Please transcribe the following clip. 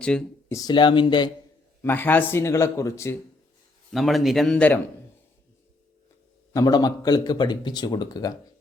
ഇസ്ലാമിന്റെ മഹാസിനുകളെക്കുറിച്ച് നമ്മൾ നിരന്തരം നമ്മുടെ മക്കൾക്ക് പഠിപ്പിച്ചു കൊടുക്കുക.